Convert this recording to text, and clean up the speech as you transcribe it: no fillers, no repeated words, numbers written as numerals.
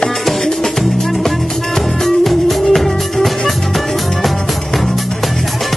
(no speech)